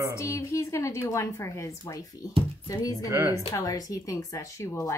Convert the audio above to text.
Steve, he's going to do one for his wifey. So he's going to use colors he thinks that she will like.